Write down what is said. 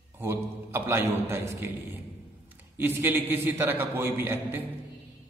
Apply होता है। इसके लिए किसी तरह का कोई भी एक्ट।